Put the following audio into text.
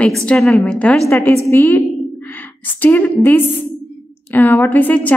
External methods, that is, we still this what we say.